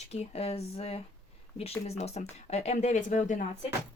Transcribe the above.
З більшим ізносом. М9В11.